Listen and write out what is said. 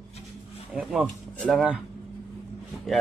Ingat mo. Ilang ha.